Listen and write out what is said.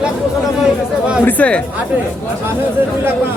উঠছে।